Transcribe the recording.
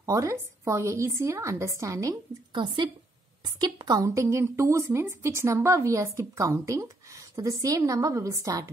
Or else, for your easier understanding, skip counting in twos means which number we are skip counting. So the same number we will start.